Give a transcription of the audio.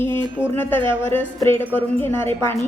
हे पूर्ण तव्यावर स्प्रेड करून घेणार आहे पाणी.